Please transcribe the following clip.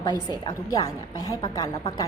ใบเสร็จเอาทุกอย่างเนี่ยไปให้ประกันแล้วประกัน